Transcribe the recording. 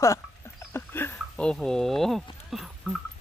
โอ้โห